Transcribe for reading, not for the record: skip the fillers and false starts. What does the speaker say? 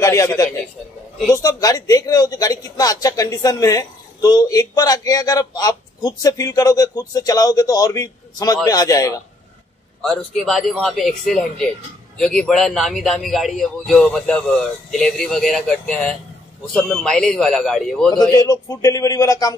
गाड़ी अभी तक है। तो दोस्तों आप गाड़ी देख रहे हो जो गाड़ी कितना अच्छा कंडीशन में है। तो एक बार आके अगर आप खुद से फील करोगे, खुद से चलाओगे तो और भी समझ में आ जाएगा। और उसके बाद ही वहाँ पे XL 100 जो कि बड़ा नामी दामी गाड़ी है, वो जो मतलब डिलीवरी वगैरह करते हैं वो सब में माइलेज वाला गाड़ी है वो। मतलब जो लोग फूड डिलीवरी वाला काम।